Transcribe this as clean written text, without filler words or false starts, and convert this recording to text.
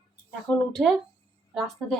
এখন উঠে রাস্তাতে।